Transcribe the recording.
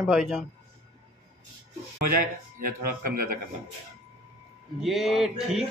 भाईजान। हो जाएगा या थोड़ा कम ज़्यादा करना पड़ेगा? ये ठीक।